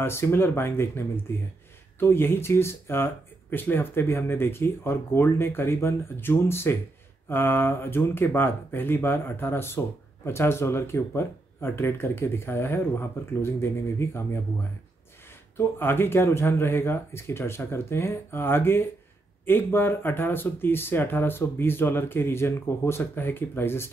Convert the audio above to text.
Similar buying देखने मिलती है। तो यही चीज़ पिछले हफ्ते भी हमने देखी और गोल्ड ने करीबन जून के बाद पहली बार $1850 के ऊपर ट्रेड करके दिखाया है और वहाँ पर क्लोजिंग देने में भी कामयाब हुआ है। तो आगे क्या रुझान रहेगा इसकी चर्चा करते हैं। आगे एक बार 1830 से 1820 डॉलर के रीजन को हो सकता है कि प्राइसेस।